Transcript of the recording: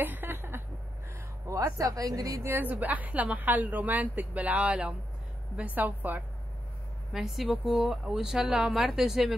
وأطيب ingredients وباحلى محل romantic بالعالم بصوفر. Merci beaucoup، وان شاء الله مرة الجاي.